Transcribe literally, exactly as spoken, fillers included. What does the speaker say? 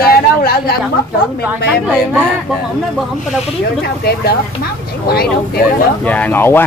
Đâu lại gần bóp bóp mềm mềm liền á. Bữa hổm nói bữa hổm tôi đâu có biết. Rồi sao kịp được, máu chảy hoài đâu kịp được. Dạ ngộ quá.